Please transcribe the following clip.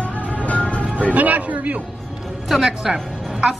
And that's your review. Till next time. I'll